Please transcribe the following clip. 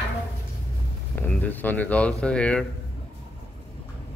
And this one is also here.